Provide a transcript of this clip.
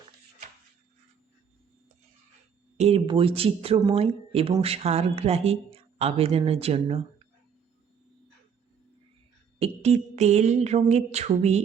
এর বৈচিত্র্যময় এবং সারগ্রাহী আবেদনের জন্য। একটি তেল রঙের ছবি।